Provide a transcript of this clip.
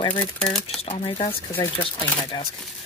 Everywhere, just on my desk, because I just cleaned my desk.